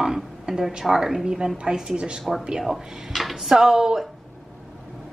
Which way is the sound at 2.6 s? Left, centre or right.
Centre.